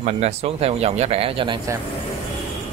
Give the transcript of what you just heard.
Mình xuống thêm một dòng giá rẻ cho anh em xem.